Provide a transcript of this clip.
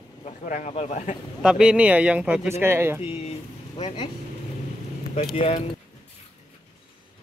Wah, kurang hafal, Pak. Tapi ini ya yang bagus kayak ya. Di UNS bagian.